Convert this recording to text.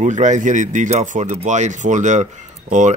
Right here, these are for the wires folder or